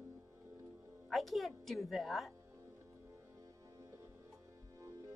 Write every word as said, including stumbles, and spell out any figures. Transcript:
I can't do that.